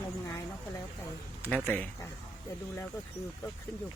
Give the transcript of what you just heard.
งมงายเนาะก็แล้วแต่ แล้วแต่ จ้ะแต่ดูแล้วก็คือก็ขึ้นอยู่